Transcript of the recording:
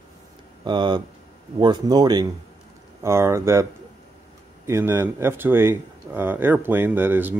Worth noting are that in an F2A airplane that is